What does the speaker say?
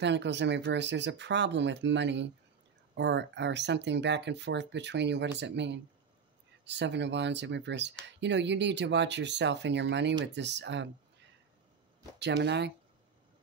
Pentacles in reverse. There's a problem with money or something back and forth between you. What does it mean? Seven of Wands in reverse. You know, you need to watch yourself and your money with this Gemini.